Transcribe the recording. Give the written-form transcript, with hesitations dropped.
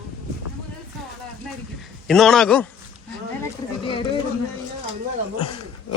ഇന്ന് ഓണാക്കും.